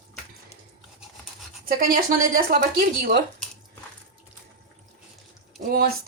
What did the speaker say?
Це, звісно, не для слабаків діло. Ось.